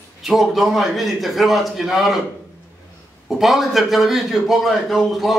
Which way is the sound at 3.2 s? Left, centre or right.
Centre.